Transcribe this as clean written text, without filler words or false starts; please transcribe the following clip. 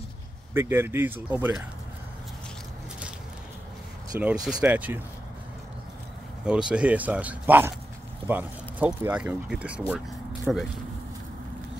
Big Daddy Diesel over there. So notice the statue. Notice the head size. Bottom. The bottom. Hopefully I can get this to work. Come back.